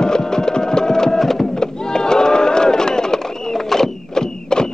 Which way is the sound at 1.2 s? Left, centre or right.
Centre.